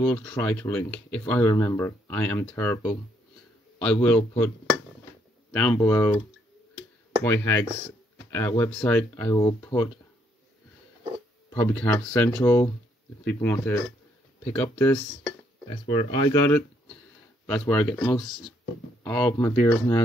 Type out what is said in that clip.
Will try to link, if I remember. I am terrible. I will put down below White Hag's website. I will put probably Cask Central if people want to pick up this. That's where I got it. That's where I get most of my beers now.